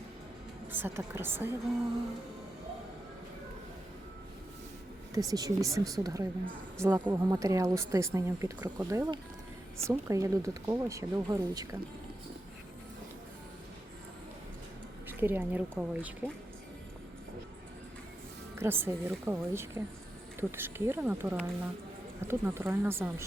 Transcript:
Все так красиво. 1800 гривень. З лакового матеріалу з тисненням під крокодила. Сумка є додаткова ще довга ручка. Шкіряні рукавички. Красиві рукавички. Тут шкіра натуральна, а тут натуральна замша.